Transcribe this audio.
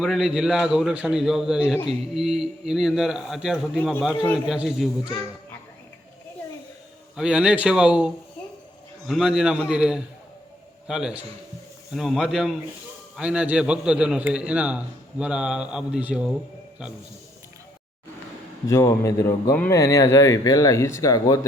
અમરેલી જિલ્લા ગૌરક્ષાની જવાબદારી હતી. એની અંદર અત્યાર સુધીમાં 1283 જીવ બચાવ્યા. આવી અનેક સેવાઓ હનુમાનજીના મંદિરે ચાલે છે. એનું માધ્યમ અહીંના જે ભક્તજનો છે એના દ્વારા આ બધી સેવાઓ ચાલુ છે. જો મિત્રો, ગમે ત્યાં જાવી પહેલાં હિંચકા ગોતે.